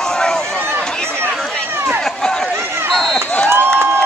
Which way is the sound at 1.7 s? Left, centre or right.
Right.